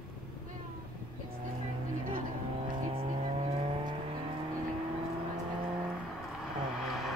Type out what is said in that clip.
Well, it's different when you're in close context.